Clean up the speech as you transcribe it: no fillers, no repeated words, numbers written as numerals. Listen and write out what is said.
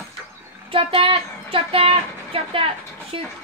Drop that, drop that, drop that. Shoot.